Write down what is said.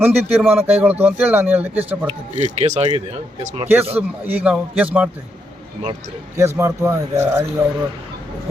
ಮುಂದಿನ ತೀರ್ಮಾನ ಕೈಗೊಳ್ತೀವಿ ಅಂತೇಳಿ ನಾನು ಹೇಳಲಿಕ್ಕೆ ಇಷ್ಟಪಡ್ತೀನಿ. ಈಗ ಕೇಸ್ ಆಗಿದೆಯಾ? ಕೇಸ್? ಕೇಸ್ ಈಗ ನಾವು ಕೇಸ್ ಮಾಡ್ತೀವಿ. ಮಾಡ್ತೀರಿ? ಕೇಸ್ ಮಾಡ್ತೀವಿ. ಈಗ ಅವರು.